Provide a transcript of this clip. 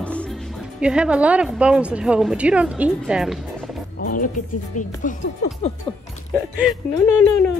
You have a lot of bones at home, but you don't eat them. Oh, look at this big bone. No, no, no, no.